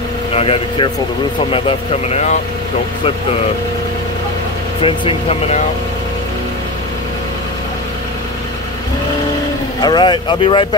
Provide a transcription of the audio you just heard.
Now I gotta be careful of the roof on my left coming out. Don't clip the fencing coming out. All right, I'll be right back.